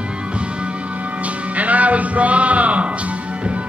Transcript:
And I was wrong.